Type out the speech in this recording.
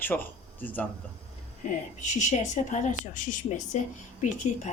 Çok cüzdanda. He, şişerse para çok, şişmezse bir para.